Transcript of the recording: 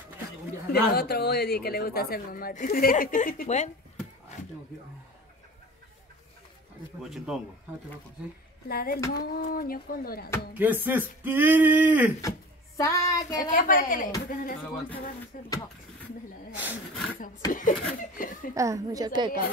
Del otro hoyo dije que le gusta hacer nomás. Bueno. Guachintongo. La del moño colorado. ¿Qué es Spirit? Sáquela. Es que para que le... ¿Por qué no le hace con esta barra? Ah, mucha queca.